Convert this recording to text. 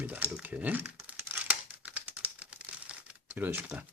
이렇게 이런 식으로.